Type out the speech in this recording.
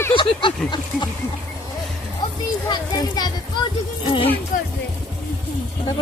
সাবধানে যাবে, পৌঁছে কিন্তু ফোন করবে।